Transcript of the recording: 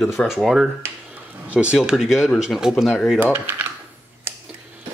To the fresh water. So it's sealed pretty good. We're just going to open that right up.